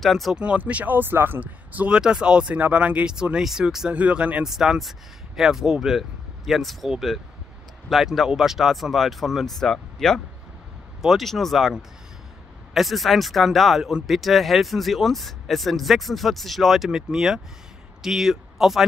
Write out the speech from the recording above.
Dann zucken und mich auslachen. So wird das aussehen, aber dann gehe ich zur nächsthöheren Instanz, Herr Wrobel, Jens Wrobel, leitender Oberstaatsanwalt von Münster. Ja? Wollte ich nur sagen. Es ist ein Skandal und bitte helfen Sie uns. Es sind 46 Leute mit mir, die auf eine